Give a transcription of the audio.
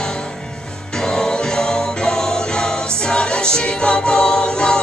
Bolo Bolo Sadashiva Bolo.